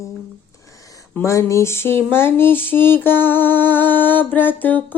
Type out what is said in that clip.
మనిషి మనిషిగా బ్రతుకు.